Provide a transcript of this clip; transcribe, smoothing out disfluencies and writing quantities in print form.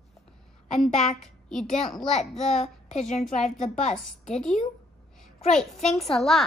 I'm back. You didn't let the pigeon drive the bus, did you? Great, thanks a lot.